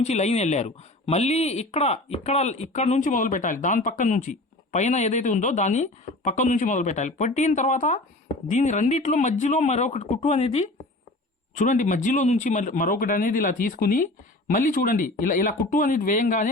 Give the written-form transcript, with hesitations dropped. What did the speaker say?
నుంచి లైన్ వెళ్ళారు. మళ్ళీ ఇక్కడ ఇక్కడ ఇక్కడ నుంచి మొదలు పెట్టాలి. దాని పక్కన నుంచి పైన ఏదైతే ఉందో దాన్ని పక్కన నుంచి మొదలు పెట్టాలి. పెట్టిన తర్వాత దీని రెండిట్లో మధ్యలో మరొకటి కుట్టు అనేది చూడండి, మధ్యలో నుంచి మరొకటి అనేది ఇలా తీసుకుని మళ్ళీ చూడండి ఇలా ఇలా కుట్టు అనేది వేయంగానే.